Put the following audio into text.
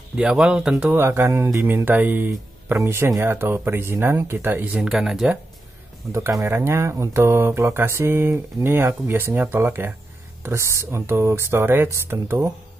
Di awal tentu akan dimintai permission ya, atau perizinan, kita izinkan aja. Untuk kameranya, untuk lokasi ini aku biasanya tolak ya. Terus untuk storage tentu.